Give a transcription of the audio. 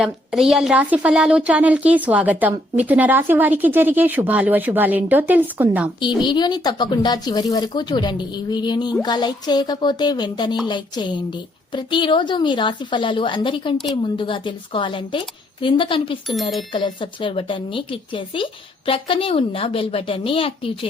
Real రాశి ఫలాలు channel కి స్వాగతం. మిథున రాశి వారికి జరిగే శుభాలు అశుభాలేంటో తెలుసుకుందాం. ఈ వీడియోని తప్పకుండా చివరి వరకు చూడండి. ఈ వీడియోని ఇంకా లైక్ చేయకపోతే వెంటనే లైక్ చేయండి. ప్రతిరోజు మీ రాశి ఫలాలు అందరికంటే ముందుగా తెలుసుకోవాలంటే క్రింద కనిపిస్తున్న red colour subscribe button ని క్లిక్ చేసి ప్రక్కనే ఉన్న బెల్ బటన్ ని యాక్టివ్ చేయండి.